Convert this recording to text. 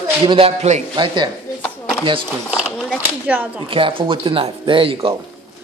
Give me that plate right there. This one. Yes, please. The one that you draw on. Be careful with the knife. There you go.